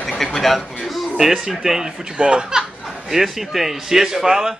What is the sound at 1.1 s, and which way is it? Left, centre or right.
Speech, centre.